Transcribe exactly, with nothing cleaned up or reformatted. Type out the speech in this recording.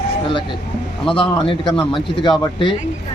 వీళ్ళకి అన్నదానం అన్నిటికన్నా మంచిది కాబట్టి.